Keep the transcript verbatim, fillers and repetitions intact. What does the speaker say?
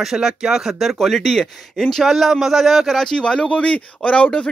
माशाल्लाह क्या खद्दर क्वालिटी है। इंशाल्लाह मज़ा आ जाएगा कराची वालों को भी और आउट ऑफ।